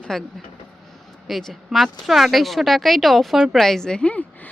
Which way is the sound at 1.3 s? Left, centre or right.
Centre.